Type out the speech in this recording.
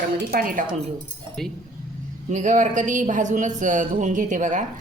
मध्ये पाणी टाकून घेऊ. मी गवार कधी भाजूनच धुवून घेते बघा.